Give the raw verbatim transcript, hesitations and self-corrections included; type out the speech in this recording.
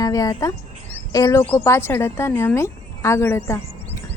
આવ્યા હતા. એ લોકો પાછળ હતા ને અમે આગળ હતા.